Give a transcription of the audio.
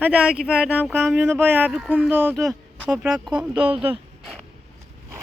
Hadi Akif Erdem, kamyonu bayağı bir kum doldu. Toprak doldu.